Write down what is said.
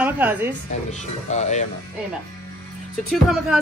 Kamikazes. And the AMF. AMF. So 2 kamikazes.